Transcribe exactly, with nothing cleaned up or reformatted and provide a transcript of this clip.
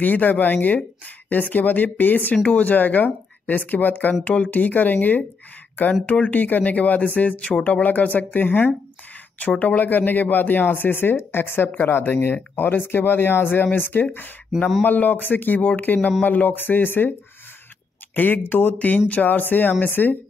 We दबाएंगे। इसके बाद ये पेस्ट इंटू हो जाएगा। इसके बाद कंट्रोल टी करेंगे। कंट्रोल टी करने के बाद इसे छोटा बड़ा कर सकते हैं। छोटा बड़ा करने के बाद यहाँ से इसे एक्सेप्ट करा देंगे और इसके बाद यहाँ से हम इसके नंबर लॉक से, कीबोर्ड के नंबर लॉक से इसे एक दो तीन चार से हम इसे।